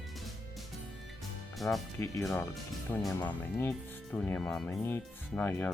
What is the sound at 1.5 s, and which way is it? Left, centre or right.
Speech, centre.